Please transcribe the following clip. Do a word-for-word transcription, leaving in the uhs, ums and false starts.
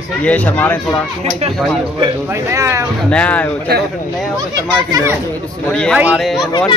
ये शर्मा रहे हैं थोड़ा, क्यों भाई भाई नया आए हो, चलो नया हो तो शर्मा क्यों रहे हो। और ये हमारे रोहन।